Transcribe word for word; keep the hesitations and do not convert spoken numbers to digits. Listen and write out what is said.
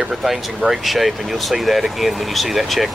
Everything's in great shape, and you'll see that again when you see that check.